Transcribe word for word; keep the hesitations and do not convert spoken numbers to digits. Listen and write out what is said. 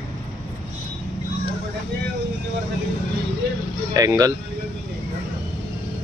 Angle.